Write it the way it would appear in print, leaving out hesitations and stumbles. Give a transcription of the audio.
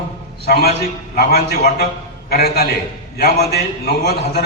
सामाजिक लाभांचे वाटप करण्यात आले. यामध्ये 90,000.